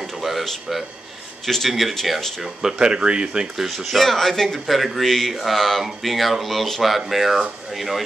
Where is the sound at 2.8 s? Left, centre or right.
Right.